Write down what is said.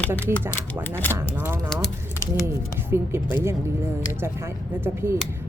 จ๊ะพี่จ๋าวัดหน้าต่างนอกเนาะนี่ฟิล์มเก็บไว้อย่างดีเลยนะจ๊ะพี่นะจ๊ะพี่